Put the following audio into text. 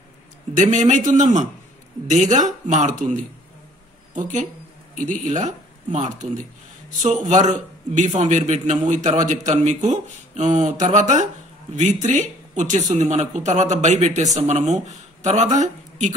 Them ఏమైతుందమ్మా? దేగా మారుతుంది. Okay, ఇది ఇలా మారుతుంది. So were be form వేరు పెట్టినాము, ఈ తర్వాత చెప్తాను మీకు. తర్వాత V3 వచ్చేస్తుంది మనకు. తర్వాత బై పెట్టేస్తాం మనము. తర్వాత ఇక్కడ.